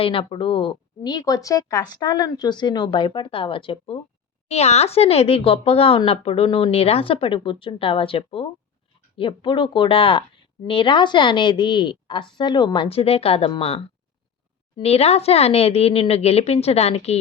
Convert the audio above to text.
అయినప్పుడు నీకొచ్చే కష్టాలను చూసి నువ్వు భయపడతావా చెప్పు? నీ ఆశ అనేది గొప్పగా ఉన్నప్పుడు నువ్వు నిరాశపడి కూర్చుంటావా చెప్పు? ఎప్పుడూ కూడా నిరాశ అనేది అస్సలు మంచిదే కాదమ్మా. నిరాశ అనేది నిన్ను గెలిపించడానికి.